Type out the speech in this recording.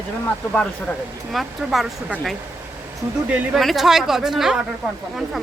যাবেন মাত্র 1200 টাকা দিয়ে। মাত্র 1200 টাকায়। শুধু ডেলিভারি মানে 6 গজ না? Order confirm. Confirm.